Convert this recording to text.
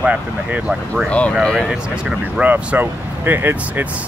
Slapped in the head like a brick. Oh, you know, yeah. It's going to be rough. So it's.